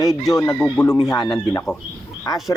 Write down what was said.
Medyo nagugulumihanan din ako. Asher.